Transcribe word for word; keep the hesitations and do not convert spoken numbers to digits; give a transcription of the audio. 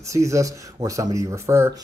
Sees this or somebody you refer.